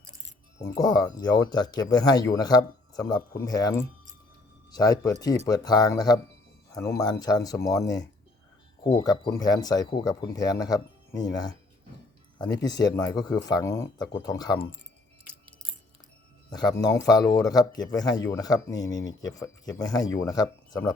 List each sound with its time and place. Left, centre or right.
0.6 s speech: centre
12.6 s speech: centre
16.5 s speech: centre